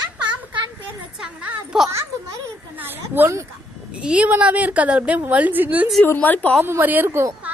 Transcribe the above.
பாம்புக்கான்னு பேர் வச்சாங்கன்னா அது பாம்பு மாதிரி இருக்கனால. ஈவனாவே இருக்காது, அப்படியே வலிஞ்சு கிழிஞ்சு ஒரு மாதிரி பாம்பு மாதிரியே இருக்கும்.